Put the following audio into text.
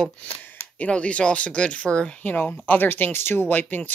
You know, these are also good for, you know, other things too, wiping.